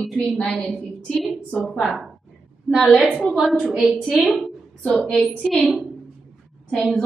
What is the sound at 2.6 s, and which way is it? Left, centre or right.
A woman's voice, centre.